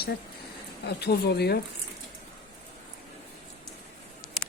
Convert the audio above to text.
Toz oluyor.